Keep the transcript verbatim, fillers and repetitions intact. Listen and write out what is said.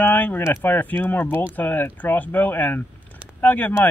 We're gonna fire a few more bolts out of that crossbow, and I'll give my